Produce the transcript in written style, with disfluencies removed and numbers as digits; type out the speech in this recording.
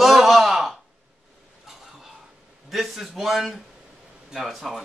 Aloha! Aloha. This is one... No, it's not one.